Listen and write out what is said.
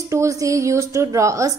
Tools is used to draw a.